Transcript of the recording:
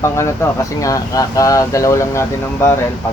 Pang ano to, kasi nga kakagalaw lang natin ng barrel.